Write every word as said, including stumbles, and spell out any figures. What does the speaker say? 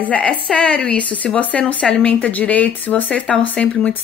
É, é sério isso, se você não se alimenta direito, se você está sempre muito